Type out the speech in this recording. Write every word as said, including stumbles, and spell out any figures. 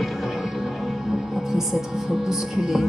Après s'être fait bousculer.